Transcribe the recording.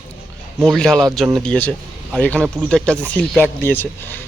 Mobil ঢালার জন্য দিয়েছে। আর এখানে পুরো দেখতে পাচ্ছেন সিল প্যাক দিয়েছে।